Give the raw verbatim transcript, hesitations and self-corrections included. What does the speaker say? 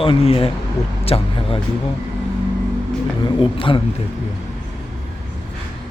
써니의 옷장 해가지고 옷 파는 데고요.